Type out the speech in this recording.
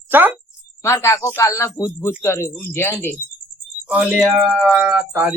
ચમ? માર કાકો કાલના ભૂત ભૂત કરે ઊંઝ્યા ને તે. અલ્યા તારી.